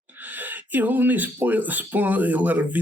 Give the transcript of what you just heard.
І головний спойлер.